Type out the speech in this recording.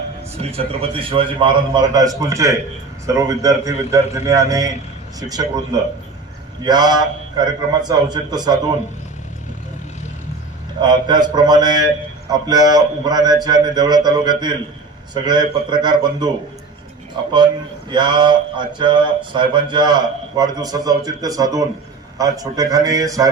श्री छत्रपती शिवाजी महाराज मराठा हायस्कूलचे सर्व विद्यार्थी, विद्यार्थिनी आणि शिक्षक वृंद, या कार्यक्रमाचं औचित्य साधून त्याचप्रमाणे आपल्या उमराण्याच्या आणि देवळा तालुक्यातील सगळे पत्रकार बंधू, आपण या आजच्या साहेबांच्या वाढदिवसाचं औचित्य साधून हा छोटेखानी साहेब.